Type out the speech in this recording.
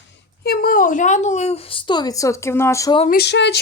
І ми оглянули 100% нашого мішечка.